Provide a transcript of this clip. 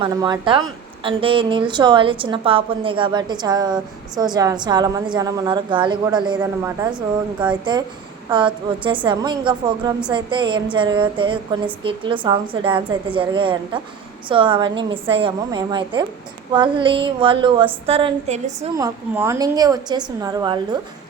అనమాట. అంటే నిల్చోవాలి, చిన్న పాప ఉంది కాబట్టి సో చాలామంది జనం ఉన్నారు, గాలి కూడా లేదనమాట. సో ఇంకా అయితే వచ్చేసాము. ఇంకా ప్రోగ్రామ్స్ అయితే ఏం జరిగాయో కొన్ని స్కిట్లు, సాంగ్స్, డ్యాన్స్ అయితే జరిగాయంట. సో అవన్నీ మిస్ అయ్యాము మేమైతే. వాళ్ళు వస్తారని తెలుసు మాకు, మార్నింగే వచ్చేస్తున్నారు వాళ్ళు.